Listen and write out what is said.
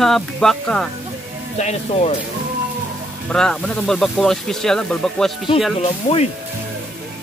Baka. Dinosaur. Para mo na itong balbacoa special, balbacoa special. Sus, kalamoy.